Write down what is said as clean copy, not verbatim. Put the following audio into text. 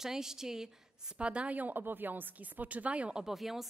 Częściej spadają obowiązki, spoczywają obowiązki.